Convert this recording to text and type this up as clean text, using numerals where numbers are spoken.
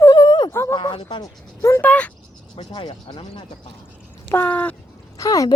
พ่อ ปลาหรือปลาลูก นู่นปลา ไม่ใช่อ่ะ อันนั้นไม่น่าจะปลา ปลาหายไป